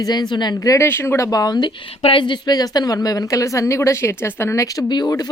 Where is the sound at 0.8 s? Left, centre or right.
Left.